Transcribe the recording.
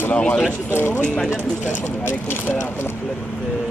السلام عليكم. عليكم السلام.